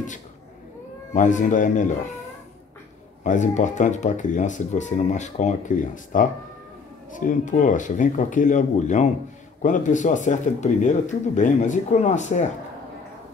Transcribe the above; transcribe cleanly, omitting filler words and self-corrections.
Mas ainda é melhor. Mais importante para a criança de você não machucar uma criança, tá? Se, poxa, vem com aquele agulhão. Quando a pessoa acerta de primeira, tudo bem, mas e quando não acerta?